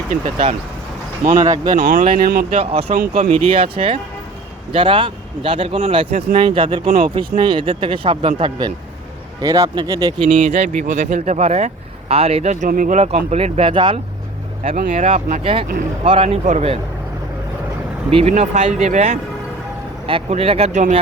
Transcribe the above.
কিনতে চান, মনে রাখবেন অনলাইনের মধ্যে অসংখ্য মিডিয়া আছে, যাদের কোনো লাইসেন্স নেই, যাদের কোনো অফিস নেই, এদের থেকে সাবধান থাকবেন। এরা আপনাকে ডেকে নিয়ে যায়, বিপদে ফেলতে পারে। আর এদের জমিগুলো কমপ্লিট ভেজাল এবং এরা আপনাকে হয়রানি করবে, বিভিন্ন ফাইল দেবে। 1 কোটি টাকার জমি।